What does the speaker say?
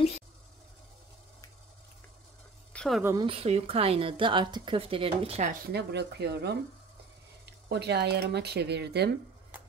Çorbamın suyu kaynadı. Artık köftelerimi içerisine bırakıyorum. Ocağı yarıma çevirdim.